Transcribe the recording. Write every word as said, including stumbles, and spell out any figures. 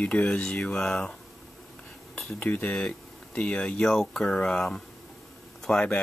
You do is you uh, to do the the uh, yoke or um, flyback.